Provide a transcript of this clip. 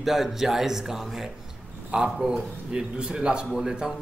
जायज़ काम है। आपको ये दूसरे लफ्ज़ बोल देता हूँ।